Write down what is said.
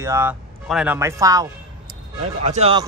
Con này là máy phao. Đấy, ở